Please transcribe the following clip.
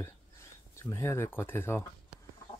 좀 해야 될 것 같아서.